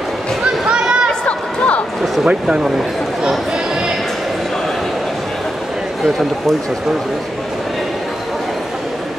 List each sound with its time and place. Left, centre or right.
0.7 s chatter: centre
2.2 s speech: centre